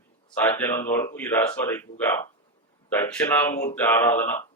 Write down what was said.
సాధ్యమైనంత వరకు ఈ రాశి వారు ఎక్కువగా దక్షిణామూర్తి ఆరాధన.